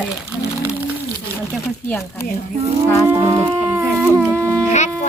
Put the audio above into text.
มันจะค่อยเสี่ยงกัน ฟ้าตัวนี้